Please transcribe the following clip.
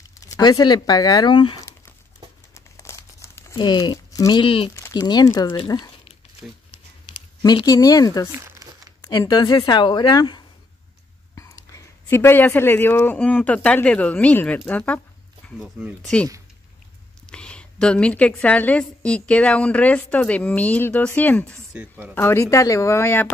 Después se le pagaron 1,500, ¿verdad? Sí. 1,500. Entonces ahora, sí, pero ya se le dio un total de 2,000, ¿verdad, papá? 2,000. Sí. 2,000 quetzales y queda un resto de 1,200. Sí, para ahorita le voy a